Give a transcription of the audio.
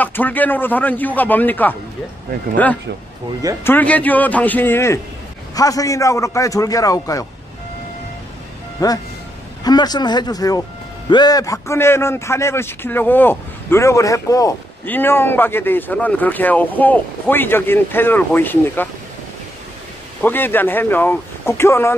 졸개 노릇하는 이유가 뭡니까? 졸개? 네, 그만하십시오. 졸개? 졸개죠, 당신이. 하수인이라고 그럴까요? 졸개라고 할까요? 네? 한 말씀 해주세요. 왜 박근혜는 탄핵을 시키려고 노력을 했고 이명박에 대해서는 그렇게 호의적인 태도를 보이십니까? 거기에 대한 해명. 국회의원은.